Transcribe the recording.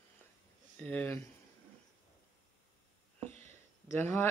Den här.